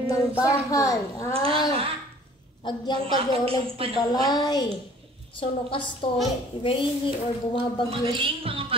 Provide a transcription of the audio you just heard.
Ng bahay. Ah, agyan ka di uleg ti balay. So, no kastoy, rainy or bumabagyo. Magaling mga.